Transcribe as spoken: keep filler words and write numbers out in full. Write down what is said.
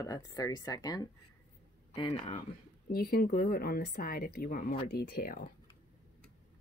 A thirty second, and um, you can glue it on the side if you want more detail.